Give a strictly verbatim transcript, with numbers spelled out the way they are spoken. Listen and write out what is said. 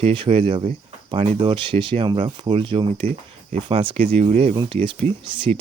শেষ হয়ে যাবে। পানি দেওয়ার শেষে আমরা ফুল জমিতে এই পাঁচ কেজি ইউরিয়া এবং টিএসপি।